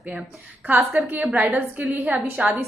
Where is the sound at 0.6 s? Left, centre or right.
Right.